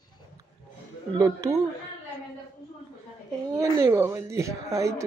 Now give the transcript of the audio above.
লটু, ওলে বাবালি, হাই।